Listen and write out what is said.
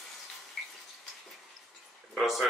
Бросаю.